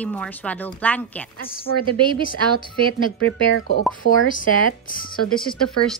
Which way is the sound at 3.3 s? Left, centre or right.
Right.